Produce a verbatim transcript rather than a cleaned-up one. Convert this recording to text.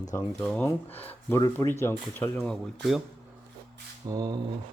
정정 물을 뿌리지 않고 촬영하고 있고요. 어.